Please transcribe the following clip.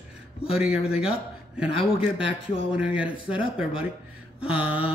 Loading everything up, and I will get back to you all when I get it set up, everybody.